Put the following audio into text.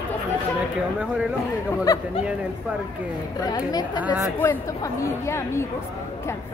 Me quedó mejor el ojo que como lo tenía en el parque. Realmente les cuento, familia, amigos, que al